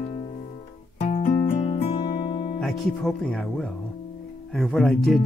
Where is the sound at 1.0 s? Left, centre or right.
Left.